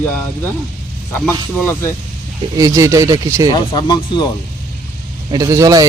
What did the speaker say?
Submersible আছে। এই যে এটা, এটা কিসের? এটা? সাবমার্সিবল। এটাতে জল আয়?